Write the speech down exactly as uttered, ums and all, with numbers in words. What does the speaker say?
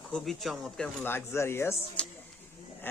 খুবই চমৎকার এবং লাক্সারিয়াস।